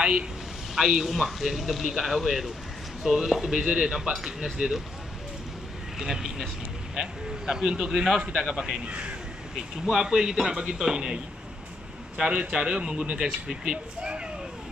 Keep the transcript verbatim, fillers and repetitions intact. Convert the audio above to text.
Air, air rumah yang kita beli kat hardware tu. So itu beza dia, nampak thickness dia tu dengan thickness ni eh. Tapi untuk greenhouse kita akan pakai ni. Okey, cuma apa yang kita nak bagi tahu ini lagi, cara-cara menggunakan spring clip.